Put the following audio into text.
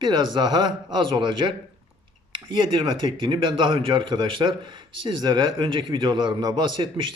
Biraz daha az olacak. Yedirme tekniğini ben daha önce arkadaşlar sizlere önceki videolarımda bahsetmiştim.